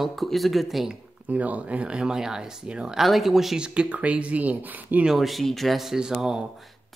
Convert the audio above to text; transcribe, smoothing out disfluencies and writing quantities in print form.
It's a good thing, you know, in my eyes. You know, I like it when she's get crazy and, you know, she dresses all.